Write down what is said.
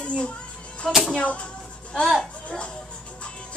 You. No.